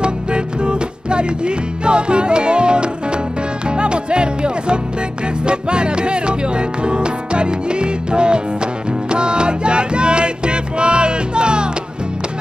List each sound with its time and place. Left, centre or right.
0.0 s music: right